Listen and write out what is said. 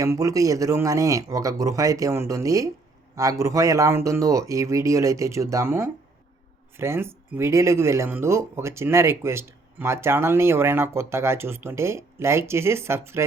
టెంపుల్కు ఎదురుగానే ఒక గృహ అయితే ఉంటుంది. ఆ గృహ ఎలా ఉంటుందో ఈ వీడియోలో అయితే చూద్దాము. ఫ్రెండ్స్, వీడియోలోకి వెళ్ళే ముందు ఒక చిన్న రిక్వెస్ట్, మా ఛానల్ని ఎవరైనా కొత్తగా చూస్తుంటే లైక్ చేసి సబ్స్క్రైబ్.